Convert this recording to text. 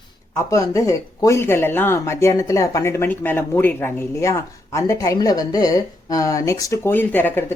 அப்போ வந்து கோயில்கள் எல்லாம் மத்தியானத்தில் 12 மணிக்கு மேலே மூடிடுறாங்க இல்லையா? அந்த டைமில் வந்து நெக்ஸ்ட் கோயில் திறக்கிறதுக்கு.